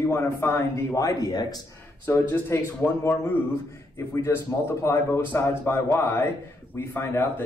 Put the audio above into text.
We want to find dy dx, so it just takes one more move. If we just multiply both sides by y, we find out that